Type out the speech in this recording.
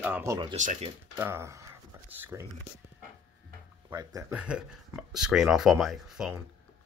Hold on just a second. My screen. Wipe that screen off on my phone.